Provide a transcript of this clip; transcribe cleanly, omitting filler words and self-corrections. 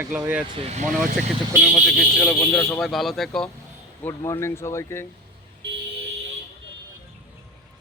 মেঘলা হয়ে আছে, মনে হচ্ছে কিছুক্ষণের মধ্যে বৃষ্টি হলো। বন্ধুরা সবাই ভালো থেকো, গুড মর্নিং সবাইকে।